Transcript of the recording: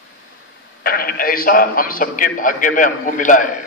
ऐसा हम सबके भाग्य में हमको मिला है।